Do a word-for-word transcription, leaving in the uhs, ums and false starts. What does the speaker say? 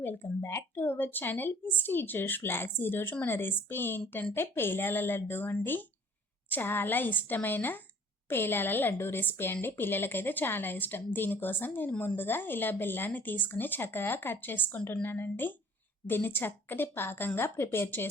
Welcome back to our channel Miss Teachers Vlogs. ఈరోజు మన recipe ఏంటంటే పేలాల లడ్డు అండి. చాలా ఇష్టమైన పేలాల లడ్డు రెసిపీ అండి. పిల్లలకైతే చాలా ఇష్టం. దీనికోసం నేను ముందుగా ఇలా బెల్లాన్ని తీసుకుని చక్కగా కట్ చేసుకుంటున్నానండి. దీన్ని చక్కటి పాకంగా ప్రిపేర్.